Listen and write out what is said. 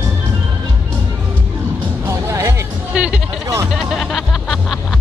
Oh yeah, hey. How's it going?